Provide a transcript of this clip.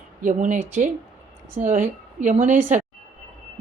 यमुनेसाठी.